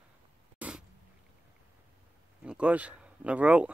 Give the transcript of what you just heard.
Guys, another hole.